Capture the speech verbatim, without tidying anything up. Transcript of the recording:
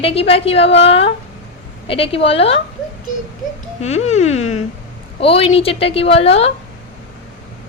এটা কি পাখি বাবা? এটা কি বলো? হুম, ওই নিচেরটা কি বলো?